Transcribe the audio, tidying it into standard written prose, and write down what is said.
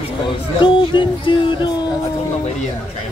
Golden Doodle.